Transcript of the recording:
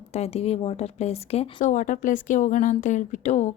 ಹೋಗ್ತಾ ಇದ್ದೀವಿ ವಾಟರ್ ಪ್ಲೇಸ್ಗೆ. ಸೊ ವಾಟರ್ ಪ್ಲೇಸ್ಗೆ ಹೋಗೋಣ ಅಂತ ಹೇಳ್ಬಿಟ್ಟು.